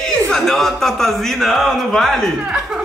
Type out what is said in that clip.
Só deu uma totozinha, não, não vale.